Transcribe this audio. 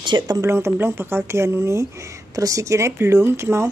Jek temblong-temblong bakal dianuni. Terus iki belum, ki mau.